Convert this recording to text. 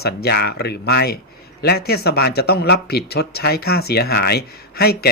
สัญญาหรือไม่ และเทศบาลจะต้องรับผิดชดใช้ค่าเสียหายให้แก่